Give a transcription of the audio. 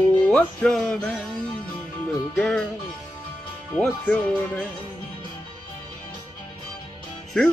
What's your name, little girl? What's your name?